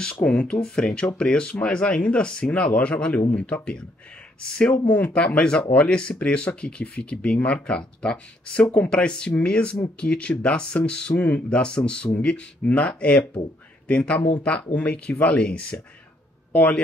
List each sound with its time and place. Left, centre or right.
0.0 s speech: centre
11.6 s speech: centre